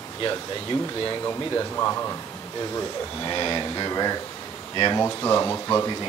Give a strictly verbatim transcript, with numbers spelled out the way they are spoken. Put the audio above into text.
Yeah, they usually ain't gonna be that small, huh? It's real. Man, very rare. Yeah, most uh, most puppies ain't.